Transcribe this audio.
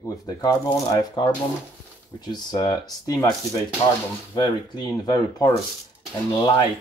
With the carbon, AFCarbon, which is steam activate carbon, very clean, very porous and light.